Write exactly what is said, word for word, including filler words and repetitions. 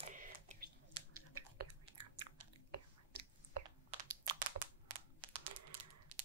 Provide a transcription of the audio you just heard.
There's also another camera here, another camera, camera.